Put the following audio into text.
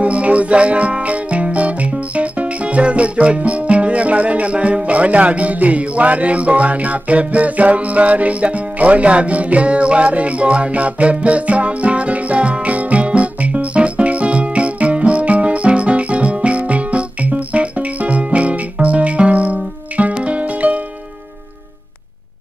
Musa. Tucheze George, niye Malenya naimba. Ona vile warembo wanapepesa marinda, ona vile warembo wanapepesa marinda.